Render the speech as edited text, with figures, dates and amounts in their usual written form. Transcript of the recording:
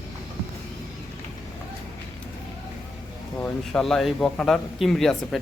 তো ইনশাল্লাহ এই বকনাটার কিমরি আছে।